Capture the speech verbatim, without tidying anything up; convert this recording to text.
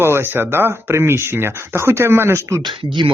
Да, приміщення. Та хоча в мене ж тут дім.